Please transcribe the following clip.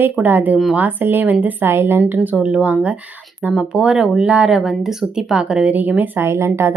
கூடாது. வாசல்லே வந்து சைலண்ட்டுன்னு சொல்லுவாங்க. நம்ம போகிற உள்ளார வந்து சுற்றி பார்க்குற வரைக்குமே சைலண்ட்டாக.